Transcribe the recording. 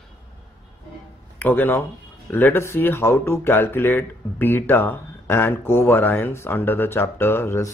Okay, now let us see how to calculate beta and covariance under the chapter risk.